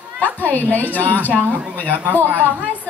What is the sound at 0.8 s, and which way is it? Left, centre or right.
Speech, left.